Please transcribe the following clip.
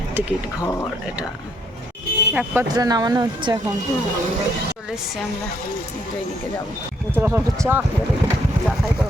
Ticket ঘর এটা। এক পাত্র নামানো হচ্ছে এখন। চলে এসছি আমরা, একটু এদিকে যাবো। চলো, একটু চা খেয়ে চা খাই।